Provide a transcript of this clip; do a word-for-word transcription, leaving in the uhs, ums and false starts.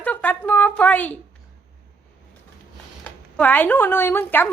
ต้องตัดหม้อไฟ ฝ่ายนู่นนุยมึงจำ